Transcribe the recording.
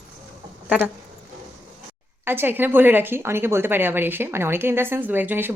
Tata. আচ্ছা, এখানে বলে রাখি, অনেকে বলতে পারে আবার এসে, মানে অনেকে in the sense দু একজন এসে।